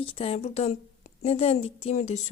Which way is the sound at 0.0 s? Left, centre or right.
Left.